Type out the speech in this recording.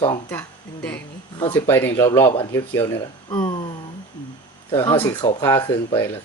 จ้ะแดงๆนี่ เฮาสิไปนี่รอบๆอันเขียวๆนี่ล่ะ อืม แต่เฮาสิเข้าพาเครื่องไปแล้ว